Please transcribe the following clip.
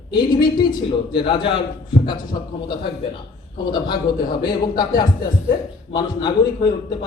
এই ডিবেটটাই ছিল যে রাজার কাছে সব ক্ষমতা থাকবে না, ক্ষমতা ভাগ হতে হবে, এবং তাতে আস্তে আস্তে মানুষ নাগরিক হয়ে উঠতে।